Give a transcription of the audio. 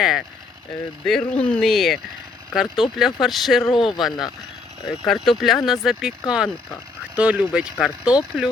Деруни, картопля фарширована, картопляна запіканка. Хто любить картоплю,